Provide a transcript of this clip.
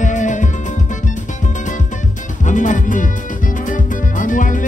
An nou, ma fi. Annou alé.